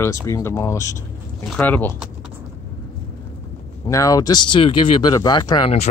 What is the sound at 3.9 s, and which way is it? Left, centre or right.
Speech, centre.